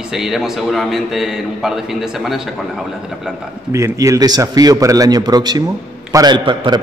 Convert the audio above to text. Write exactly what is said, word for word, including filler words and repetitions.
Y seguiremos seguramente en un par de fines de semana ya con las aulas de la planta alta. Bien, ¿y el desafío para el año próximo? Para el, para